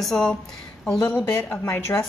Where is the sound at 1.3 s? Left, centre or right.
Left.